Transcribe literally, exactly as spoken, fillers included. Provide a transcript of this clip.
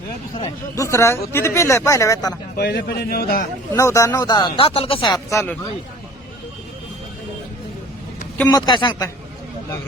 दुसरा. किती पिल्ल आहे पहिल्या वेताला? पहिले पहिले नऊ दहा. नऊ दहा, नऊ दहा. दाताला कसं आहे आता चालू? किंमत काय सांगताय?